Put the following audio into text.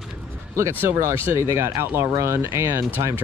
Look at Silver Dollar City. They got Outlaw Run and Time